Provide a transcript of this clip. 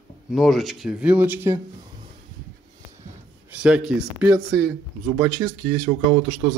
Ножички, вилочки, всякие специи, зубочистки. Если у кого-то что